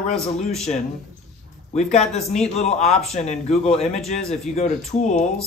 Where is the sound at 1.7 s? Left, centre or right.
Left.